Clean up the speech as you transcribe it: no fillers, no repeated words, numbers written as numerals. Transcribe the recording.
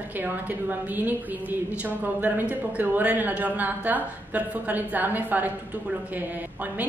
Perché ho anche due bambini, quindi diciamo che ho veramente poche ore nella giornata per focalizzarmi e fare tutto quello che ho in mente.